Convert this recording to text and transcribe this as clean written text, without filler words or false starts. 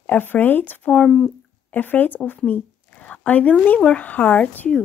Afraid of me. I will never hurt you.